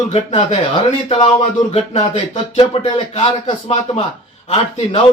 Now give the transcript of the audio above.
દુર્ઘટના થઈ, હરણી તળાવમાં દુર્ઘટના થઈ, તથ્ય પટેલે કાર અકસ્માતમાં 8 થી 9.